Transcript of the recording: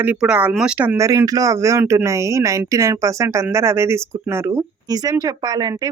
ఇప్పుడు ఆల్మోస్ట్ అందరి ఇంట్లో అవే ఉంటున్నాయి. 99% అందరు అవే తీసుకుంటున్నారు. నిజం చెప్పాలంటే.